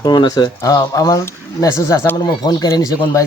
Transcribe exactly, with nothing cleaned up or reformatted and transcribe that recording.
প্রমাণ আছে? হ্যাঁ, আমার মেসেজ আছে, আমার ফোন করে নিছে কোন ভাই।